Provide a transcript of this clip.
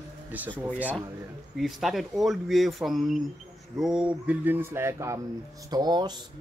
This is So yeah, we've started all the way from low buildings like stores.